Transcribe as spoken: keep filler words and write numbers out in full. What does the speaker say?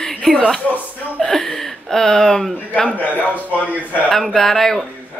He's so stupid. Um, I'm that. That was funny as hell. I'm glad I.